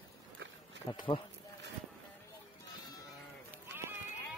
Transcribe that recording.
కట్టుకో.